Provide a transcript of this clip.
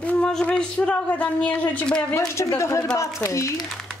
Może byś trochę tam nie żyć, bo ja wiem, Bo jeszcze mi do herbatki.